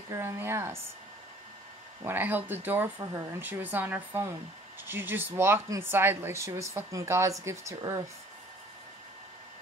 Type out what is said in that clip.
Her on the ass. When I held the door for her and she was on her phone, she just walked inside like she was fucking God's gift to earth.